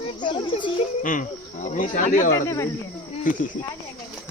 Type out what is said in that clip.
നീ ശാന്തി കവാടത്തിൽ.